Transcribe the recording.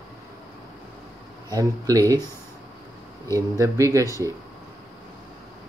and place in the bigger shape.